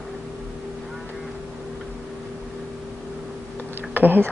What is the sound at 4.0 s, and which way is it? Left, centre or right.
Speech, right.